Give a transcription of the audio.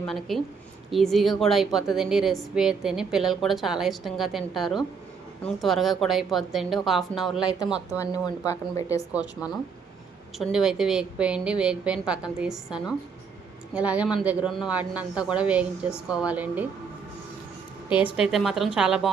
మనకి ఈజీగా కూడా అయిపోతుందండి రెసిపీ అయితేనే. పిల్లలు కూడా చాలా ఇష్టంగా తింటారు. మనకు త్వరగా కూడా అయిపోతుందండి. ఒక హాఫ్ అన్ అవర్లో అయితే మొత్తం అన్నీ వండి పక్కన పెట్టేసుకోవచ్చు మనం. చూడండి, ఇవైతే వేగిపోయండి. వేగిపోయిన పక్కన తీస్తాను. ఇలాగే మన దగ్గర ఉన్న వాటిని అంతా కూడా వేగించేసుకోవాలండి. టేస్ట్ అయితే మాత్రం చాలా బాగుంది.